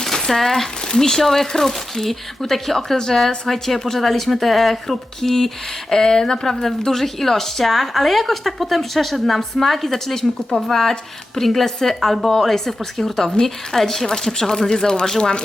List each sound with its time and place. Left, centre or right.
0.0 s a sound: centre
0.9 s speech: centre
5.9 s speech: centre
6.5 s a woman's voice: centre; by 15.1 s left